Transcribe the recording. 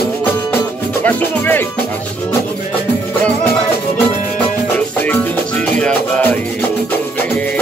Mas tudo bem, mas tudo bem, mas tudo bem. Eu sei que um dia vai e outro vem.